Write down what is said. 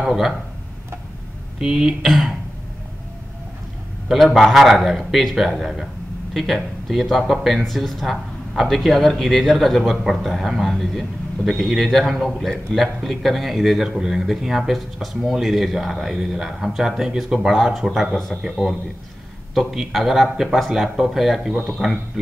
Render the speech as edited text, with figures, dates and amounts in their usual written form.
होगा कि कलर बाहर आ जाएगा, पेज पे आ जाएगा, ठीक है। तो ये तो आपका पेंसिल्स था। अब देखिए अगर इरेजर का ज़रूरत पड़ता है मान लीजिए, तो देखिए इरेजर हम लोग लेफ्ट क्लिक करेंगे, इरेजर को ले लेंगे। देखिए यहाँ पे स्मॉल इरेजर आ रहा है, इरेजर आ रहा है। हम चाहते हैं कि इसको बड़ा और छोटा कर सके और भी, तो कि अगर आपके पास लैपटॉप है या कीबोर्ड तो